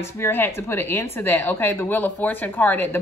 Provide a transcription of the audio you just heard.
Spirit had to put an end to that, okay? The Wheel of Fortune card at the